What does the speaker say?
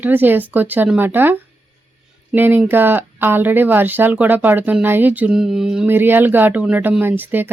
చేసుకోవచ్చు అనమాట. నేను ఇంకా ఆల్రెడీ వర్షాలు కూడా పడుతున్నాయి. మిరియాల ఘాటు ఉండటం మంచిదే.